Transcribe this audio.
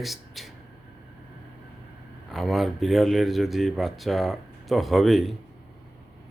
Next, আমার বিড়ালের যদি বাচ্চা তো হবেই।